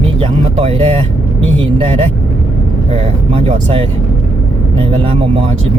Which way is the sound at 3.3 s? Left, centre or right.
Right.